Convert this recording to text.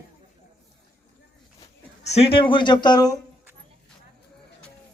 C team గురించి చెప్తారు.